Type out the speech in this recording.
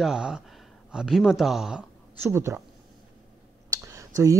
Abhimata Suputra. So